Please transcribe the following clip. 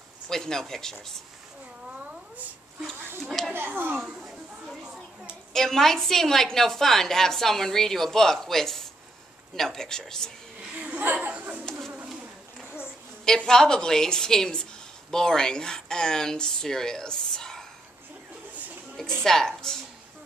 With no pictures. It might seem like no fun to have someone read you a book with no pictures. It probably seems boring and serious. Except